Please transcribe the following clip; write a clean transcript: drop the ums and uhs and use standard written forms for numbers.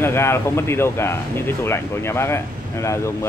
Là ga là không mất đi đâu cả, như cái tủ lạnh của nhà bác ấy là dùng.